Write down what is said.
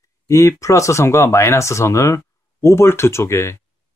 이 플러스 선과 마이너스 선을 5V 쪽에